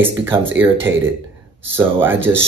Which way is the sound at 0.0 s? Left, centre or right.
Centre.